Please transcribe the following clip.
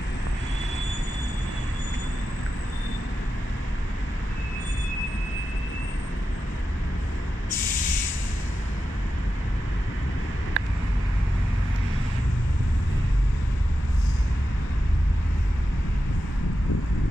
(no speech)